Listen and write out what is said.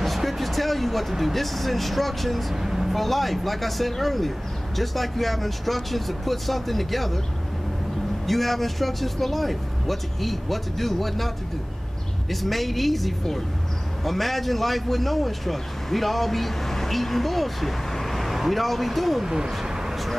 The scriptures tell you what to do. This is instructions for life. Like I said earlier, just like you have instructions to put something together, you have instructions for life. What to eat, what to do, what not to do. It's made easy for you. Imagine life with no instructions. We'd all be eating bullshit. We'd all be doing bullshit. That's right.